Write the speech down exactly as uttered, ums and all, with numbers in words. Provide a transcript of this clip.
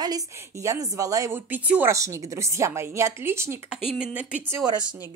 И я назвала его пятерошник, друзья мои. Не отличник, а именно пятерошник.